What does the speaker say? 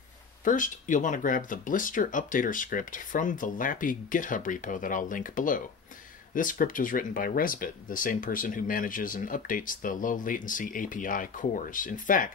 First, you'll want to grab the Blister Updater script from the LLAPI GitHub repo that I'll link below. This script was written by Resbit, the same person who manages and updates the low latency API cores. In fact,